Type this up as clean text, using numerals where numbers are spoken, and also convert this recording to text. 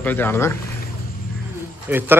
കാണുന്നത്. ഇത്ര.